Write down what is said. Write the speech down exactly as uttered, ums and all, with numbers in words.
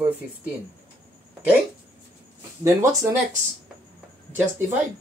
fifteen. Okay? Then what's the next? Just divide.